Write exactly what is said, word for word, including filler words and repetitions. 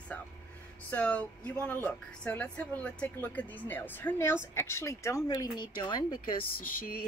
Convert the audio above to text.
Up. So you want to look. So let's have a look, take a look at these nails. Her nails actually don't really need doing because she